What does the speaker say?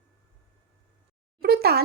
ఇప్పుడు.